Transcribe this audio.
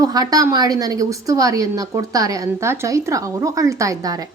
ಹಠ ಮಾಡಿ ನನಗೆ ಉಸ್ತುವಾರಿಯನ್ನ ಕೊಡ್ತಾರೆ ಅಂತ ಚೈತ್ರ ಅವರು ಅಳ್ತಾ ಇದ್ದಾರೆ.